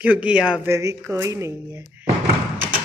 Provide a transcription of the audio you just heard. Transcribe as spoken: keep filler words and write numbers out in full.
क्योंकि यहाँ पे भी कोई नहीं है।